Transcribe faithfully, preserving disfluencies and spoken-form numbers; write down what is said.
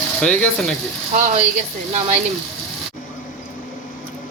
হয়ে গেছে নাকি? হ্যাঁ, হয়ে গেছে, নামাই নিম।